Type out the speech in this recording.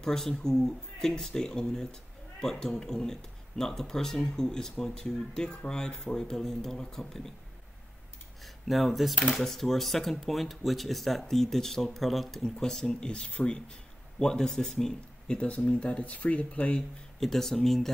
Person who thinks they own it but don't own it, not the person who is going to dick ride for a billion-dollar company. Now this brings us to our second point, which is that the digital product in question is free. What does this mean? It doesn't mean that it's free to play. It doesn't mean